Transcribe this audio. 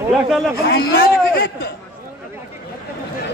Hammaniki ketdi.